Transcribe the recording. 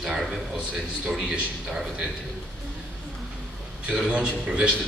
Shqiptarëve ose histori e shqiptarëve etj. Kjo tregon që përveç të.